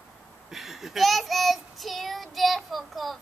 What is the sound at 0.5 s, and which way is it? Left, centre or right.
Child singing, centre.